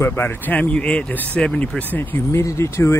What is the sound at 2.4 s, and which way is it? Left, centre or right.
Speech, left.